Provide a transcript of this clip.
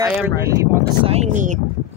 I am riding. On the signy.